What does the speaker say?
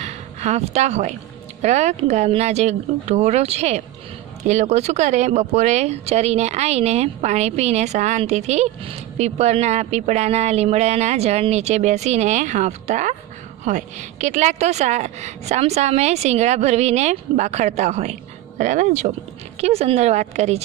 હાંફતા હોય, બરાબર? ગામના જે ઢોરો છે એ લોકો શું કરે? બપોરે ચરીને આવીને પાણી પીને શાંતિથી પીપરના, પીપળાના, લીમડાના ઝાડ નીચે બેસીને હાંફતા હોય. કેટલાક તો સામસામે શિંગડા ભરવીને બાખડતા હોય, બરાબર? જો, કેવી સુંદર વાત કરી છે.